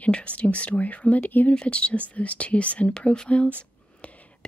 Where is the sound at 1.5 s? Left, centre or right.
Left.